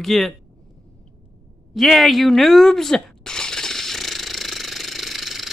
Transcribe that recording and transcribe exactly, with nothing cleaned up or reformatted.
Get. Yeah, you noobs!